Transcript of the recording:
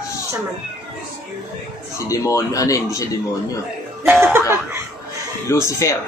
Saman. Si demonyo, ano, hindi siya demonyo. Lucifer.